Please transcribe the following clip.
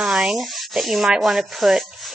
That you might want to put.